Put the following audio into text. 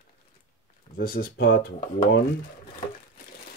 This is part 1.